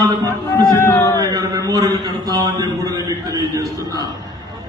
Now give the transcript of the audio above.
పట్టాభి సీతారామయ్య గారి మెమోరియల్ కడతామని చెప్పి కూడా నేను మీకు తెలియజేస్తున్నా.